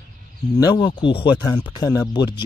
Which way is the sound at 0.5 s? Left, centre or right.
Centre.